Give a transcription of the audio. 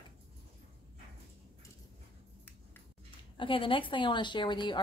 Okay, the next thing I want to share with you are